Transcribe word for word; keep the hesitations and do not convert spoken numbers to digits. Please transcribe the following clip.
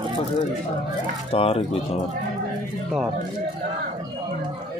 तार है कोई तार। तार।